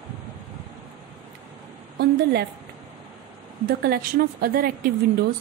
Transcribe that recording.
On the left, the collection of other active windows.